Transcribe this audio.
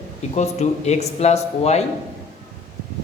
Equals to x plus y.